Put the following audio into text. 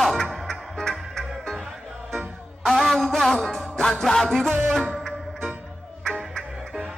Oh, ganja fi burn.